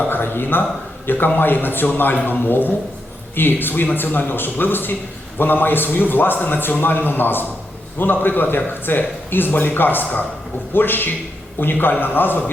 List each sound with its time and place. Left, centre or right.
0.1 s a man's voice: left